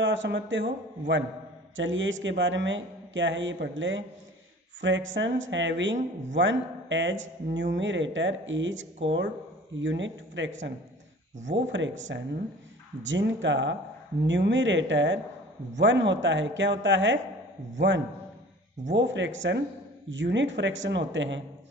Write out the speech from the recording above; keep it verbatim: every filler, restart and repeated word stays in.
आप समझते हो वन। चलिए इसके बारे में क्या है ये पढ़ ले। Fractions having one as numerator is called unit fraction. वो फ्रैक्शन जिनका न्यूमरेटर वन होता है, क्या होता है? वन, वो fraction unit fraction होते हैं।